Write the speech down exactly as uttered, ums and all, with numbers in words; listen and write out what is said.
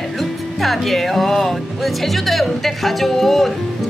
루프탑이에요. 오늘 제주도에 올 때 가져온.